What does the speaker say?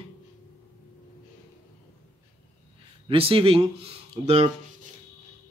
Receiving the